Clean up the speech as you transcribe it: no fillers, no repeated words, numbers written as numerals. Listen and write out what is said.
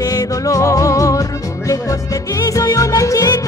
De dolor, lejos de ti soy una chica.